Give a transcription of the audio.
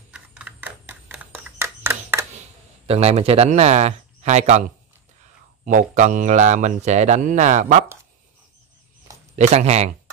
Tuần này mình sẽ đánh hai cần. Một cần là mình sẽ đánh bắp để săn hàng.